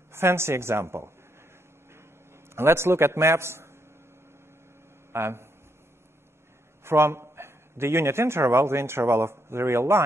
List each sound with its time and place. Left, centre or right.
0.1 s a man's voice: right
2.5 s a man's voice: right
5.1 s a man's voice: right
6.8 s a man's voice: right